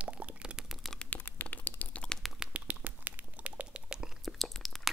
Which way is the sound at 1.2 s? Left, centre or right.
Left.